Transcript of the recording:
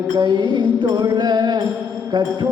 கை தொழ கற்று.